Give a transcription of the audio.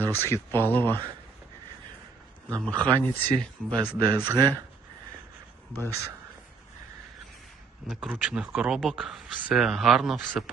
Розхід палива на механіці, без ДСГ, без накручених коробок. Все гарно, все.